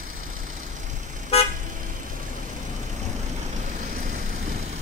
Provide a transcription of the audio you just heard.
(no speech)